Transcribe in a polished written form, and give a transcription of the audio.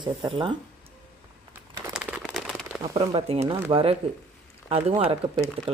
சேர்த்துடலாம். அப்புறம் பார்த்திங்கன்னா வரகு, அதுவும் அரை கப் எடுத்துக்கலாம்.